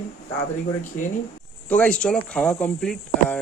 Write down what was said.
তাড়াতাড়ি করে খেয়ে নিই। তো গাইস চলো, খাওয়া কমপ্লিট। আর।